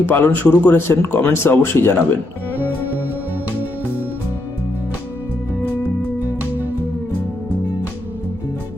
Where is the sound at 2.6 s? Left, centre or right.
Right.